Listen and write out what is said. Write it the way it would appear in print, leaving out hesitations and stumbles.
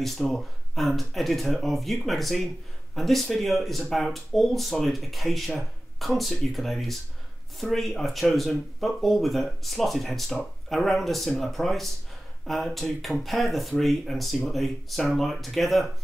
Store and editor of Uke Magazine, and this video is about all solid acacia concert ukuleles. Three I've chosen, but all with a slotted headstock, around a similar price, to compare the three and see what they sound like together.